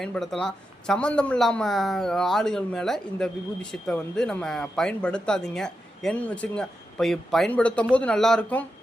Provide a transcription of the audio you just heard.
பயன்படுத்தலாம். சம்மந்தம் இல்லாமல் ஆளுகள் மேலே இந்த விபூதி சித்தை வந்து நம்ம பயன்படுத்தாதீங்க. ஏன்னு வச்சுக்கோங்க, இப்போ பயன்படுத்தும் போது நல்லாயிருக்கும்.